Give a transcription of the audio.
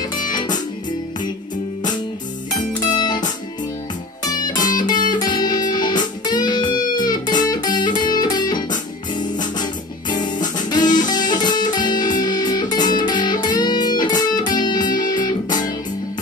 (no speech)